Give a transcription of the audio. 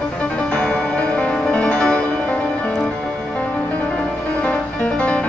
(no speech)